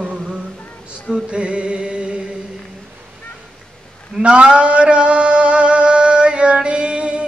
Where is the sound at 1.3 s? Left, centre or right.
Right.